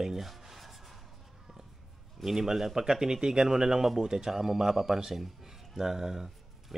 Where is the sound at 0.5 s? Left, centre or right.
Centre.